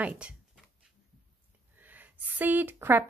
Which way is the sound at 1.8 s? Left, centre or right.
Right.